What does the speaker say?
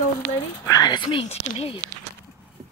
Old lady. Right, it's me. She can hear you.